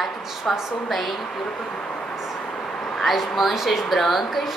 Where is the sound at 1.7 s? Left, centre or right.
Left.